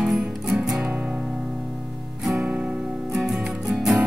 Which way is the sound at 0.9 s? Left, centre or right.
Right.